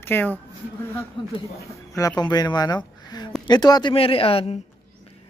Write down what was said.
Kayo? Wala pang buhay naman, no? Ito, Ate Mary Ann.